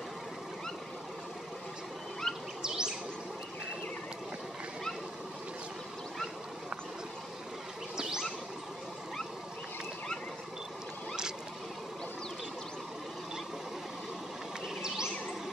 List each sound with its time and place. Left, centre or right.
2.3 s chirp: centre
2.6 s bird: centre
8.0 s a sound: centre